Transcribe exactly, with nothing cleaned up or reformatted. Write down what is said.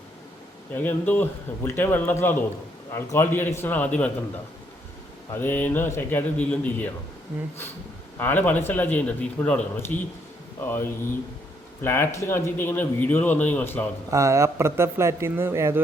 ഞങ്ങൾക്ക് എന്തോ full time വെള്ളത്തിലാണ് തോന്നുന്നു. Alcohol de addiction ആദ്യം എത്തണ്ട, അത് കഴിഞ്ഞ് സൈക്കാട്രിക് ഡീലും ഡീൽ ചെയ്യണം. ആളെ പണിഷല്ല ചെയ്യുന്നത്, ട്രീറ്റ്മെൻറ്റ് കൊടുക്കണം. പക്ഷേ ഈ ആ, ഈ ഫ്ലാറ്റിൽ കാണിച്ചിട്ട് ഇങ്ങനെ വീഡിയോയിൽ വന്നാൽ എനിക്ക് മനസ്സിലാവത്തില്ല. ആ, അപ്പുറത്തെ ഫ്ലാറ്റിൽ നിന്ന് ഏതോ.